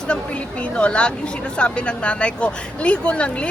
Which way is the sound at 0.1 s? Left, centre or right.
Centre.